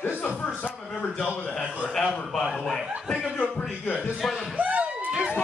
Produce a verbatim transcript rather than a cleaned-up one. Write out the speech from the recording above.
This is the first time I've ever dealt with a heckler, ever, by the way. I think I'm doing pretty good. This part of the, this